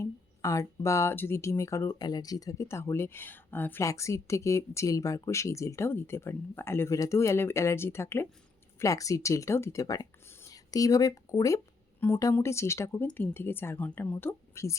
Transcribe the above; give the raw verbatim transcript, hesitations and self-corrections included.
আর বা যদি ডিমে কারোর অ্যালার্জি থাকে তাহলে ফ্ল্যাক্সিড থেকে জেল বার করে সেই জেলটাও দিতে পারেন, বা অ্যালোভেরাতেও অ্যালার্জি থাকলে ফ্ল্যাক্সিড জেলটাও দিতে পারেন। তো এইভাবে করে মোটামুটি চেষ্টা করবেন তিন থেকে চার ঘন্টার মতো ভিজিয়ে।